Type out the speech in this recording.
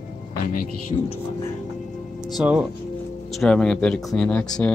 and make a huge one. So, just grabbing a bit of Kleenex here.